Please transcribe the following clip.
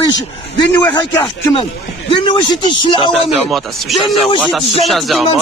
Dinni wi xak iḥekmen. Dinni wi c-iticcen lawamir. Dinni wi c-itejjan.